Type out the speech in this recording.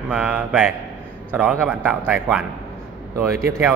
về. Sau đó các bạn tạo tài khoản. Rồi tiếp theo.